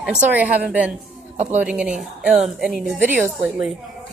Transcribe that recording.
I'm sorry I haven't been uploading any new videos lately.